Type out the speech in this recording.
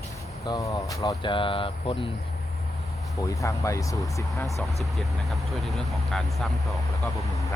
ก็เราจะพ่น ปุ๋ยทางใบสูตร 15 2 17 นะครับ ช่วยในเรื่องของการสร้างดอกแล้วก็บำรุง